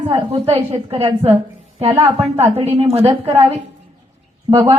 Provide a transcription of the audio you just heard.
होतंय शेतकऱ्यांचं, त्याला आपण तातडीने मदत करावी. भगवान.